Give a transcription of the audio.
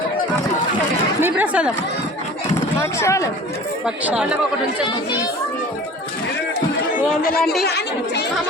మీ ప్రసాదం భక్షాలు. భక్షాలు. ఒకటి ఉంచే. అండి.